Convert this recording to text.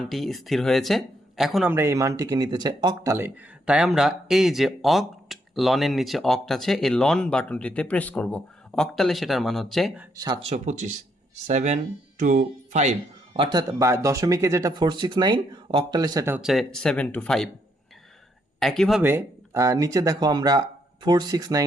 মানটি স্থির হয়েছে। এখন আমরা এই মানটিকে নিতে চাই অক্টালে, তাই আমরা এই যে অক্ট লনের নিচে অক্ট আছে, এই লন বাটনটিতে প্রেস করব। অক্টালে সেটার মান হচ্ছে 725, 725, অর্থাৎ বা দশমিকে যেটা 469, অক্টালে সেটা হচ্ছে 725। একইভাবে নিচে দেখো আমরা 469।